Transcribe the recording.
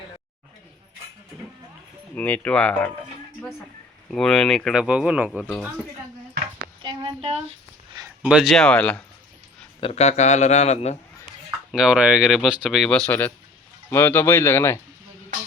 नीट वाढ. गुळून इकडं बघू नको तू. काय म्हणता? बस जेवायला. तर काका आलं रानात ना, गावरा वगैरे मस्तपैकी बसवल्यात. मग तो बैल का नाही?